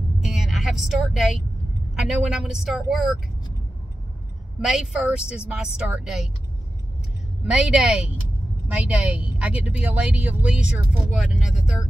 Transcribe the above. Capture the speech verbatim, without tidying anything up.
And I have a start date. I know when I'm gonna start work. May first is my start date. May Day. May Day. I get to be a lady of leisure for what, another thirteen.